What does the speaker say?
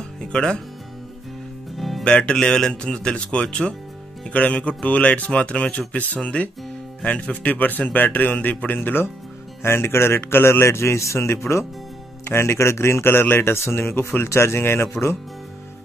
ఇక్కడ battery level ఎంత ఉందో తెలుసుకోవచ్చు. ఇక్కడ మీకు 2 లైట్స్ మాత్రమే చూపిస్తుంది. అండ్ 50% బ్యాటరీ ఉంది ఇప్పుడు ఇందులో. అండ్ ఇక్కడ red colour light చూపిస్తుంది ఇప్పుడు. అండ్ ఇక్కడ green colour light వస్తుంది మీకు ఫుల్ ఛార్జింగ్ అయినప్పుడు.